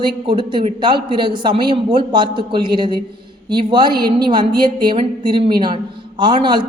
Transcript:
கொடுத்துவிட்டால் பிறகு சமயம் போல் பார்த்து கொள்கிறது. இவ்வாறு எண்ணி வந்தியத்தேவன் திரும்பினான். ஆனால்.